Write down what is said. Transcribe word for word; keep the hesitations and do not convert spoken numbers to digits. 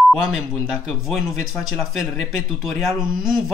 Oameni buni, dacă voi nu veți face la fel, repet, tutorialul nu va